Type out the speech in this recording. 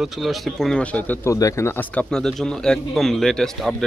চলে আসছি পূর্ণিমা শাড়িতে। তো দেখেন আজকে আপনাদের জন্য একদম লেটেস্ট আপডেট।